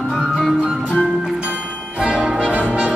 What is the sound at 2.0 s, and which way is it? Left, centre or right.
Brass instrument, right.